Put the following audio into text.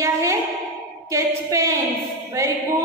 आहे? Sketch pens. Very good.